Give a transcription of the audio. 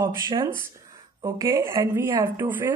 Options, okay, and we have to fill.